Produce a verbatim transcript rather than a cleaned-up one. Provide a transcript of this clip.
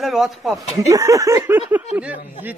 Yotib qolibdi.